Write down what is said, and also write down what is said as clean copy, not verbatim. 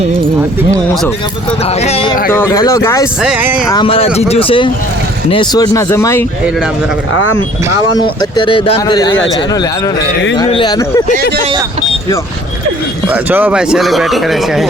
હું છું. તો હેલો ગાઈસ, આ મારા જીજુ છે, નેસવડના જમાઈ. આમ માવાનું અત્યારે દાન કરી રહ્યા છે. જો ભાઈ, સેલિબ્રેટ કરે છે.